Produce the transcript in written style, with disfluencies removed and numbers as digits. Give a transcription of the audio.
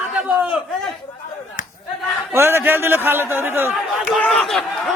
ওই ঢেল দিলে খালে তো ওদিকে।